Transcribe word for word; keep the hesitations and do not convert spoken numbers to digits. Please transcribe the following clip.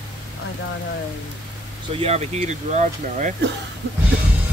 I don't know. So you have a heated garage now, eh?